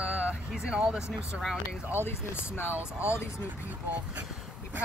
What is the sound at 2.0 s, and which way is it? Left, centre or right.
Speech, left.